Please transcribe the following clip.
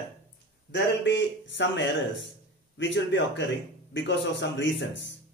There will be some errors which will be occurring because of some reasons.